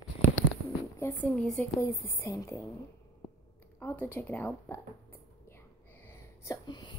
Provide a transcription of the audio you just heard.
I'm guessing Musical.ly is the same thing. I'll have to check it out, but yeah. So.